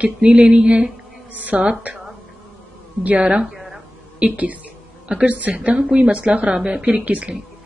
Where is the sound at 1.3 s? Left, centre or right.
Right.